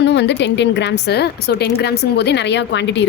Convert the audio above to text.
வந்து 10 10 grams. So 10 கிராம்ஸுங்கும் போதே நிறையா குவான்டிட்டி.